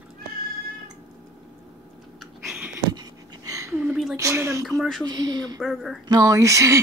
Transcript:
I'm gonna be like one of them commercials eating a burger. No, you shouldn't.